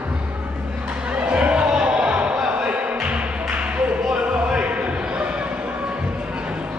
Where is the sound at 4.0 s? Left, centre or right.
Right.